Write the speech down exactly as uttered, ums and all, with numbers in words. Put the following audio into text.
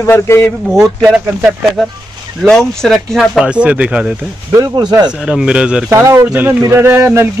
Work है, ये भी बहुत प्यारा कंसेप्ट है sir, long shrug के साथ पास से दिखा देते हैं। बिल्कुल सर, सारा मिरर सारा ओरिजिनल मिरर है, नलकी।